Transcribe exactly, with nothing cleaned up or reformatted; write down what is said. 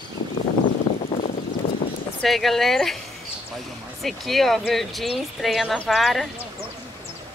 É isso aí, galera. Esse aqui, ó, verdinho, estreia na vara.